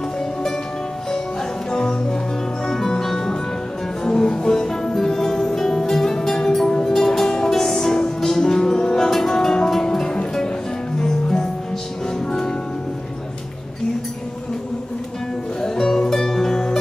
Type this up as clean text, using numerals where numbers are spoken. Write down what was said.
Anh nói với người phu quên mình, xin chiếc lá vàng người bằng chứng cứu em.